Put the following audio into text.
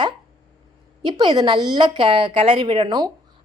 இப்போ இதை நல்லா கிளறி விடணும்.